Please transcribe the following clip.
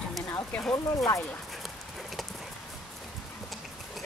Mennään oikein hullun lailla.